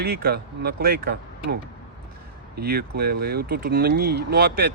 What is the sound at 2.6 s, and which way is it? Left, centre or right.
Speech, right.